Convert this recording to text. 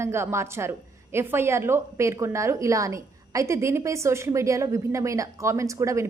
మార్చారు. ఎఫ్ఐఆర్లో పేర్కొన్నారు ఇలా అని. అయితే దీనిపై సోషల్ మీడియాలో విభిన్నమైన కామెంట్స్ కూడా.